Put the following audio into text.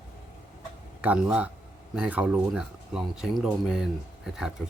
กันว่าไม่ให้เขารู้เนี่ย ลอง change domain ไอ้แถบเ